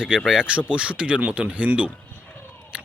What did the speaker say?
থেকে প্রায় 165 জন মতন হিন্দু।